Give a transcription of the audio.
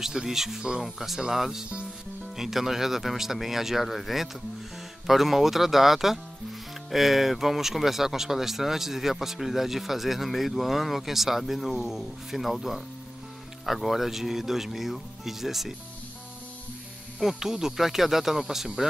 Turísticos foram cancelados, então nós resolvemos também adiar o evento para uma outra data. Vamos conversar com os palestrantes e ver a possibilidade de fazer no meio do ano ou quem sabe no final do ano, agora de 2016. Contudo, para que a data não passe em branco,